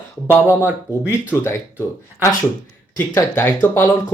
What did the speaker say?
বাবা মার পবিত্র দায়িত্ব। আসুন ঠিকঠাক দায়িত্ব পালন।